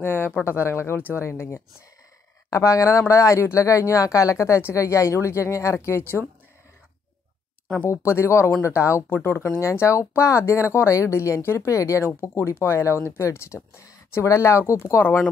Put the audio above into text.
പൊട്ടത്തരങ്ങളൊക്കെ വിളിച്ച് പറയുന്നുണ്ടെങ്കിൽ. അപ്പോൾ അങ്ങനെ നമ്മുടെ അരിയൂറ്റിലൊക്കെ കഴിഞ്ഞ് ആ കലൊക്കെ തേച്ച് കഴുകി അതിന്റെ ഉള്ളിലേക്ക് ഇറക്കി വെച്ചു. അപ്പോൾ ഉപ്പ് ഇതിൽ കുറവുണ്ട് കേട്ടോ, ആ ഉപ്പിട്ട് കൊടുക്കണം. ഞാൻ വെച്ചാൽ ഉപ്പ് ആദ്യം ഇങ്ങനെ കുറേ ഇടില്ല, എനിക്കൊരു പേടിയാണ് ഉപ്പ് കൂടി പോയാലോ എന്ന് പേടിച്ചിട്ട്. പക്ഷെ ഇവിടെ എല്ലാവർക്കും ഉപ്പ് കുറവാണ്.